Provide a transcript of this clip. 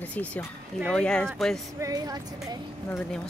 Ejercicio. Y luego ya después nos venimos.